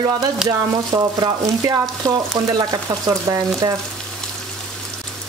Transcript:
Lo adagiamo sopra un piatto con della carta assorbente.